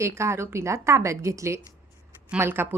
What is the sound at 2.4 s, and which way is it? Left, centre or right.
Speech, right.